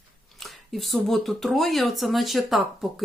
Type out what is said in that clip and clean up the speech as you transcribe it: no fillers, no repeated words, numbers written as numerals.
І в суботу троє, оце наче так поки.